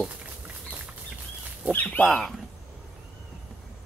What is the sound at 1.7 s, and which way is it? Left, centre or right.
Speech, left.